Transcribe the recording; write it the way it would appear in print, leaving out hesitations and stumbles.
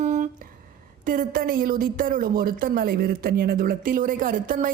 திருத்தணியில் உதித்தருளும் ஒருத்தன் மலை விருத்தன் எனதுளத்தில் உரை கருத்தன்.